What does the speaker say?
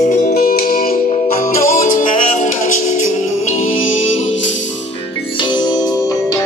I don't have much to lose.